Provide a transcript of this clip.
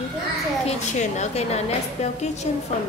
Kitchen. Okay, now next spell kitchen for me.